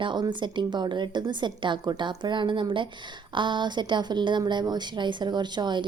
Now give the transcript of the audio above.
ഒന്ന് setting powder ഇട്ടൊന്ന് സെറ്റാക്കും കേട്ടോ. അപ്പോഴാണ് നമ്മുടെ ആ സെറ്റാഫിലിന്റെ നമ്മുടെ മോയ്സ്ചറൈസർ കുറച്ച് ഓയിലി.